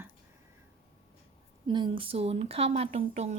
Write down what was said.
10 เข้ามาตรงๆ